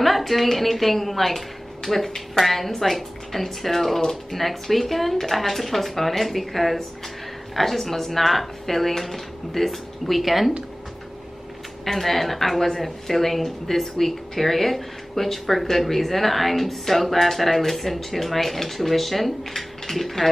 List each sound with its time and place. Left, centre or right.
0.0 s speech: centre
4.0 s speech: centre
4.4 s speech: centre
11.8 s speech: centre